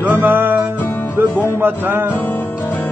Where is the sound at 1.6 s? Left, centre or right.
Right.